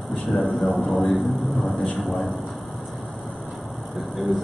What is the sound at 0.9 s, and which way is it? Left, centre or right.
A man's voice, centre.